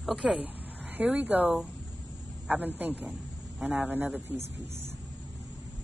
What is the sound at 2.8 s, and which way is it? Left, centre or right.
A man's voice, centre.